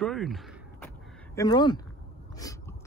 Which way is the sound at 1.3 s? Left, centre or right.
Centre.